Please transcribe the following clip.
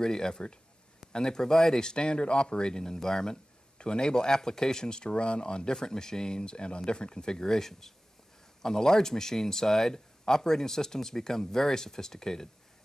Effort, and they provide a standard operating environment to enable applications to run on different machines and on different configurations. On the large machine side, operating systems become very sophisticated.